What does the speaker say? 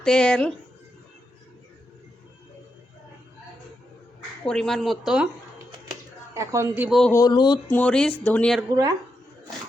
তেল পরিমাণ মতো। এখন দিব হলুদ, মরিচ, ধনিয়ার গুঁড়া।